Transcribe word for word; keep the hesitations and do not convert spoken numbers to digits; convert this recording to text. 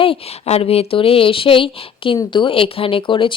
আর ভেতরে এসেই কিন্তু এখানে করেছি।